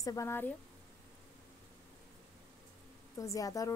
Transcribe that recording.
से बना रही हूँ। तो ज़्यादा।